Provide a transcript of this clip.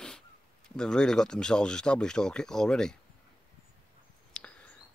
They've really got themselves established already.